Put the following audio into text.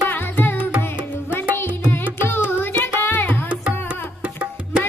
बादल मेहरबानी ने क्यों जगाया सा।